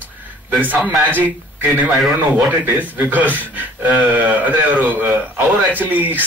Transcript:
There is some magic in him. I don't know what it is, because ಅಂದ್ರೆ ಅವರು actually.